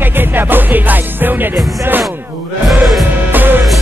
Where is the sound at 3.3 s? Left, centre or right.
Right.